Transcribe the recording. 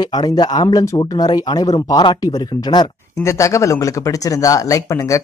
அடைந்த ஆம்புலன்ஸ் ஓட்டுநரை அனைவரும் பாராட்டி வருகின்றனர். இந்த தகவல் உங்களுக்கு பிடிச்சிருந்தா லைக் பண்ணுங்க.